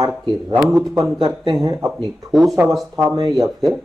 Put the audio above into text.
के रंग उत्पन्न करते हैं अपनी ठोस अवस्था में या फिर।